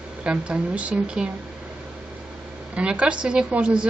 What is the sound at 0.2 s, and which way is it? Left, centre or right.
A woman's voice, centre.